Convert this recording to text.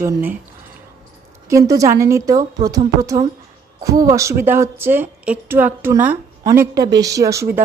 জন্যে। কিন্তু জানেনই তো, প্রথম প্রথম খুব অসুবিধা হচ্ছে, একটু একটু না, অনেকটা বেশি অসুবিধা।